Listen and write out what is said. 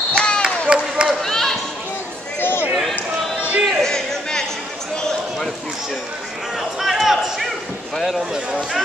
Go, Weaver! Quite a few kids. If I had all my varsity.